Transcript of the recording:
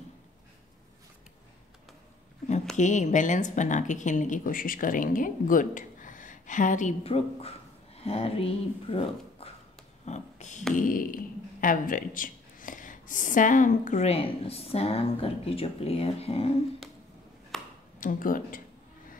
Okay, balance बना के खेलने की कोशिश करेंगे। Good. Harry Brook, Harry Brook, okay, average. Sam Curran, Sam करके जो प्लेयर हैं, गुड।